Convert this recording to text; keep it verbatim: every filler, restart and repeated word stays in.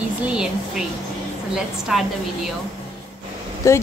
Easily and free. So let's start the video. तो।